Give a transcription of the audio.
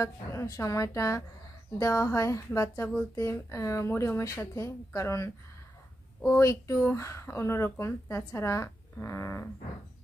সময়টা দেওয়া হয় বাচ্চা বলতে মরিয়মের সাথে, কারণ ও একটু অন্যরকম। তাছাড়া।